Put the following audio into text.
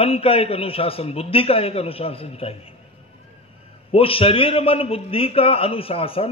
मन का एक अनुशासन, बुद्धि का एक अनुशासन चाहिए। वो शरीर मन बुद्धि का अनुशासन।